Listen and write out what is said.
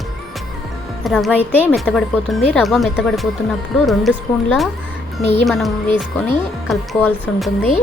రవ్వ అయితే మెత్తబడిపోతుంది. రవ్వ మెత్తబడిపోతున్నప్పుడు 2 స్పూన్ల నెయ్యి మనం వేసుకొని కలుపుకోవాల్సి ఉంటుంది.